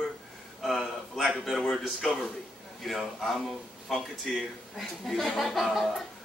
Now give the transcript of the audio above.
For lack of a better word, discovery. You know, I'm a funkateer, you know.